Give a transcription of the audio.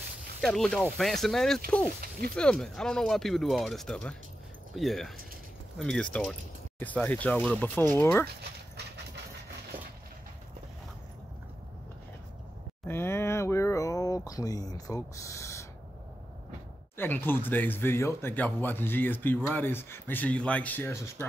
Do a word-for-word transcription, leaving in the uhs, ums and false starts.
Gotta look all fancy, man. It's poop. You feel me? I don't know why people do all this stuff, man. But yeah, let me get started. Guess I hit y'all with a before. And we're all clean, folks. That concludes today's video. Thank y'all for watching G S P Riders. Make sure you like, share, subscribe.